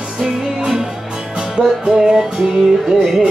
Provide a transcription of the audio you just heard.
See, but there'd be a day.